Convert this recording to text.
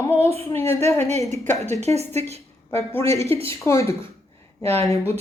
Ama olsun yine de hani dikkatlice kestik. Bak buraya iki diş koyduk. Yani bu